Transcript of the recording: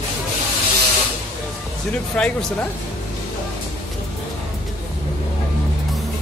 ঝিনুক ফ্রাই করছে না?